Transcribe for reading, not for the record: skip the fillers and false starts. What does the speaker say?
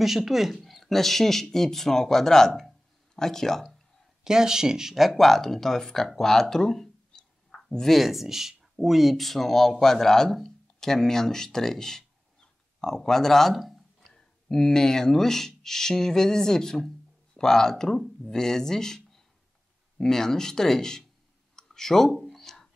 Substituir, né? Xy ao quadrado. Aqui, ó. Quem é x? É 4. Então, vai ficar 4 vezes o y ao quadrado, que é menos 3 ao quadrado, menos x vezes y. 4 vezes menos 3. Show?